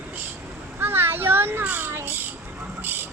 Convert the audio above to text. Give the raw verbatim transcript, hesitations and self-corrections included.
มามาโยนหน่อย